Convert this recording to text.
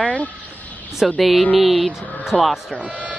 So they need colostrum.